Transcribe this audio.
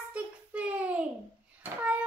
Thing. I